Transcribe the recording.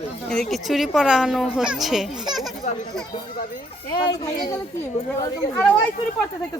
এদিকে চুড়ি পরানো হচ্ছে।